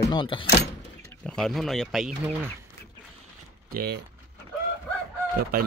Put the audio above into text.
Nó cho khỏi nó nói phải nó nè. Chị cho phải.